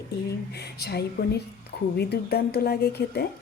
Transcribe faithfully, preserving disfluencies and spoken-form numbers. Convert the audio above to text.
এই শাহি পনির খুবই দুর্দান্ত লাগে খেতে।